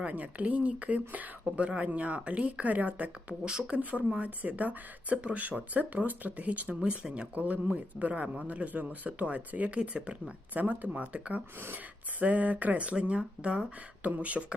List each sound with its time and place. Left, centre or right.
0.1 s speech: right
3.4 s speech: centre
3.8 s speech: right
6.7 s speech: centre
10.5 s speech: right